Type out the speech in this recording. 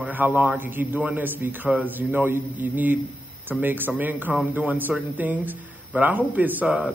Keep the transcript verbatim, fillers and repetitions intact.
How long I can keep doing this, because you know you, you need to make some income doing certain things. But I hope it's uh,